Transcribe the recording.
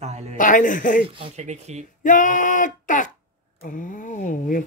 ตายเลย ตายเลย ต้องเช็คได้คี ยากตักอ๋อยัง